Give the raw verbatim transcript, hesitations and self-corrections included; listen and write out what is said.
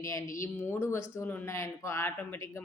అండి. ఈ మూడు వస్తువులు ఉన్నాయనుకో ఆటోమేటిక్గా.